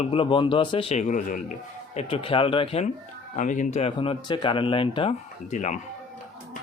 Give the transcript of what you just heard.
বাল্বগুলো বন্ধ আছে সেইগুলো জ্বলবে। একটু খেয়াল রাখেন, আমি কিন্তু এখন হচ্ছে কারেন্ট লাইনটা দিলাম।